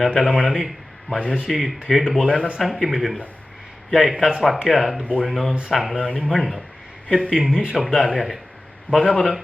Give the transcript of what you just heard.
त्याला म्हणाली, माझ्याशी थेट बोलायला सांग की मिलिंदला. या एकाच वाक्यात बोलणं, सांगणं आणि म्हणणं हे तिन्ही शब्द आले आहेत. बघा बरं.